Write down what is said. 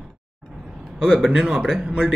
હવે બંનેનું આપણે મલ્ટી